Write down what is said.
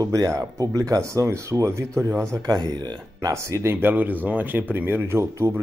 Sobre a publicação e sua vitoriosa carreira. Nascida em Belo Horizonte em 1º de outubro.